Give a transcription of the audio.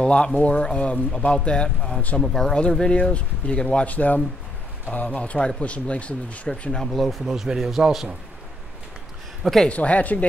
A lot more about that on some of our other videos. You can watch them. I'll try to put some links in the description down below for those videos also. Okay, so hatching